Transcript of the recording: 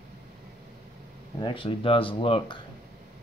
It actually does look